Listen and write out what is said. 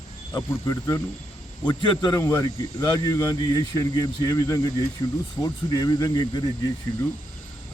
అప్పుడు పెడతాను. వచ్చే తరం వారికి రాజీవ్ గాంధీ ఏషియన్ గేమ్స్ ఏ విధంగా చేసిండు, స్పోర్ట్స్ని ఏ విధంగా ఎంకరేజ్ చేసిండు.